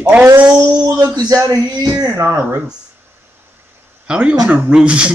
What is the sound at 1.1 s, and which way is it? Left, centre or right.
Speech, right.